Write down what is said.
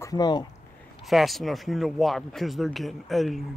Come out fast enough. You know why? Because they're getting edited.